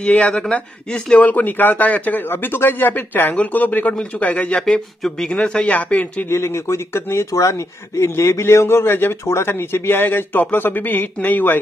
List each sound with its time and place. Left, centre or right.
0.0 s speech: centre
1.1 s a man's voice: left
4.6 s speech: centre
6.3 s a man's voice: left